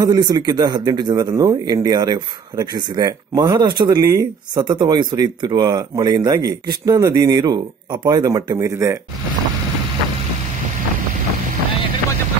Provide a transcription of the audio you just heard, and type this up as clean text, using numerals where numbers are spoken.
ಪ್ರವಾಹದಲ್ಲಿ ಸಿಲುಕಿದ್ದ 18 ಜನರನ್ನು ಎನ್ಡಿಆರ್ಎಫ್ ರಕ್ಷಿಸಿದೆ. ಮಹಾರಾಷ್ಟ್ರದಲ್ಲಿ ಸತತವಾಗಿ ಸುರಿಯುತ್ತಿರುವ ಮಳೆಯಿಂದಾಗಿ ಕೃಷ್ಣಾ ನದಿ ನೀರು ಅಪಾಯದ ಮಟ್ಟ ಮೀರಿದೆ.